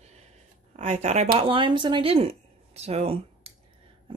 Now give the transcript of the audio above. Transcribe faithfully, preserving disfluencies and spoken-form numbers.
I thought I bought limes and I didn't. So I'm